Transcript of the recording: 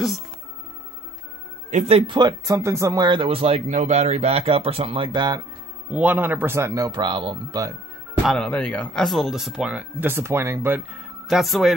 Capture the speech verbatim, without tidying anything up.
Just, if they put something somewhere that was like no battery backup or something like that, one hundred percent no problem. But I don't know. There you go. That's a little disappointment, disappointing, but that's the way it